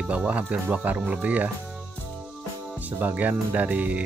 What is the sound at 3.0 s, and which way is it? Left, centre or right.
Speech, right.